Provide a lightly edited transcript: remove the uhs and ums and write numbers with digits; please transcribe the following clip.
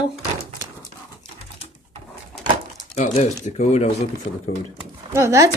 Oh, there's the code. I was looking for the code. Oh, that's